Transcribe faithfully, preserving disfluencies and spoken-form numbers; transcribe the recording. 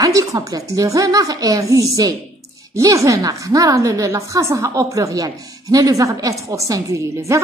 عندي complète. Le renard est rusé. Les renards, هنا la phrase au pluriel. هنا le verbe être au singulier. Le verbe.